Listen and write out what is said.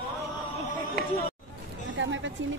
Agak mepet sini.